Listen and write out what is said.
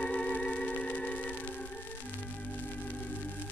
(no speech)